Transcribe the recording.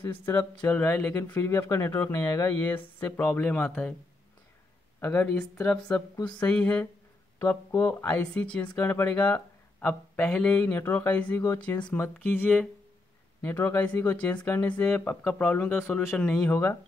इस तरफ चल रहा है लेकिन फिर भी आपका नेटवर्क नहीं आएगा, ये इससे प्रॉब्लम आता है। अगर इस तरफ सब कुछ सही है तो आपको आईसी चेंज करना पड़ेगा। आप पहले ही नेटवर्क आईसी को चेंज मत कीजिए। नेटवर्क आईसी को चेंज करने से आपका प्रॉब्लम का सॉल्यूशन नहीं होगा।